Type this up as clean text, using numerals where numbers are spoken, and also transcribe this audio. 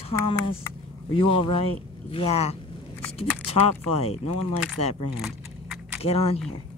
Thomas, are you alright? Yeah. Stupid Top Flite. No one likes that brand. Get on here.